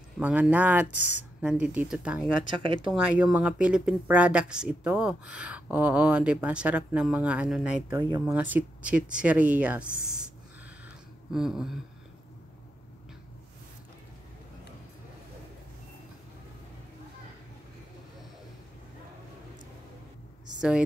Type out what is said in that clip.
Mga nuts, nandito tayo. At saka ito nga yung mga Philippine products ito. Oo, 'di ba? Sarap ng mga ano na ito, yung mga chichirias. So,